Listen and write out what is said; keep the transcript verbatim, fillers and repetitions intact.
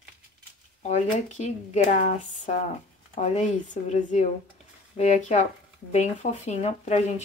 Olha que graça! Olha isso, Brasil. Veio aqui, ó, bem fofinho pra gente.